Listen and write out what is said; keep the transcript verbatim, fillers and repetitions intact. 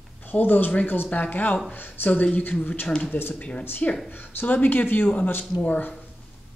Pull those wrinkles back out so that you can return to this appearance here. So let me give you a much more